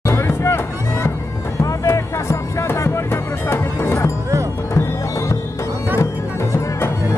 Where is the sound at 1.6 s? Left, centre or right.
Left.